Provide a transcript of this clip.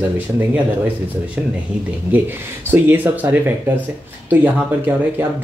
Reservation देंगे, otherwise reservation नहीं देंगे। सो ये सब सारे फैक्टर्स हैं। तो यहाँ पर क्या हो रहा है कि आप